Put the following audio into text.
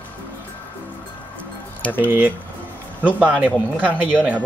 ใส่ไปอีก ลูกปลาเนี่ยผมค่อนข้างให้เยอะหน่อยครับ